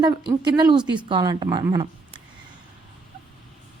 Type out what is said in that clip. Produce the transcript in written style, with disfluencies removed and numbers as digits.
కింద లూజ్ తీసుకోవాలంట మనం.